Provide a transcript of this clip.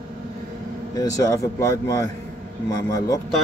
Yeah, so I've applied my Loctite.